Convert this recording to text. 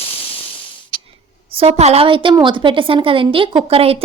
So pulao అయితే మూత పెట్టేశాను కదండి. కుక్కర్ అయితే